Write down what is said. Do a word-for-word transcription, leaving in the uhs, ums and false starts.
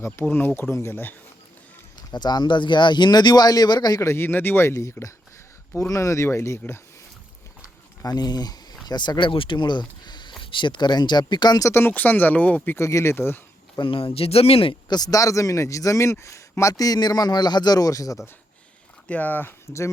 बघा, पूर्ण उखडून गेला आहे. याचा अंदाज घ्या. ही नदी वाहिली आहे बरं का इकडं, ही नदी वाहिली इकडं, पूर्ण नदी वाहिली इकडं. आणि ह्या सगळ्या गोष्टीमुळं शेतकऱ्यांच्या पिकांचं तर नुकसान झालं हो, पिकं गेले तर, पण जे जमीन आहे, कसदार जमीन आहे, जी जमीन माती निर्माण व्हायला हजारो वर्ष जातात, त्या जमीन.